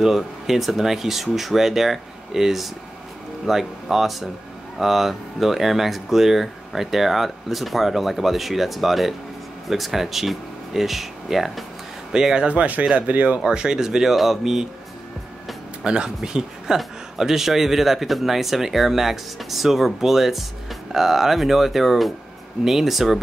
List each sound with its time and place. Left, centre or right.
0.0 s a man's voice: centre
12.1 s a man's voice: centre
12.4 s speech: right
13.4 s a man's voice: centre
15.8 s a man's voice: right; by 23.2 s centre